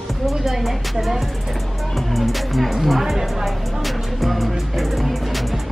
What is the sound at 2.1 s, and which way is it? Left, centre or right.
Music, centre.